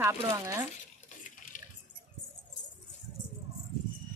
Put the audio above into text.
சாப்பிடுவாங்க.